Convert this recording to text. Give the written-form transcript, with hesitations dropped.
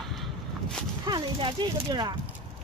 看了一下这个地儿啊。